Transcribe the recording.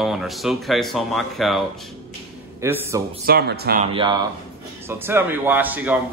Throwing her suitcase on my couch. It's the summertime, y'all. So tell me why she gonna